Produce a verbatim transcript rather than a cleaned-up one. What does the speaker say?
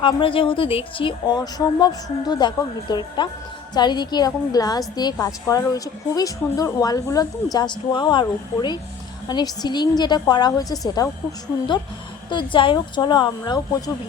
আমরা যেহেতু দেখছি, অসম্ভব সুন্দর। দেখো ভিতরটা, চারিদিকে এরকম গ্লাস দিয়ে কাজ করা রয়েছে, খুবই সুন্দর। ওয়ালগুলো একদম জাস্ট ওয়াও। আর ওপরে মানে সিলিং যেটা করা হয়েছে সেটাও খুব সুন্দর। তো যাই হোক, চলো আমরাও প্রচুর।